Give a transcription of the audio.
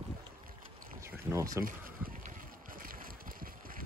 It's freaking awesome.